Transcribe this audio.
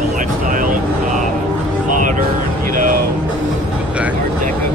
Lifestyle, modern, you know, Okay. Art Deco.